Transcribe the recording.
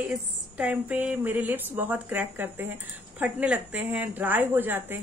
इस टाइम पे मेरे लिप्स बहुत क्रैक करते हैं, फटने लगते हैं, ड्राई हो जाते हैं।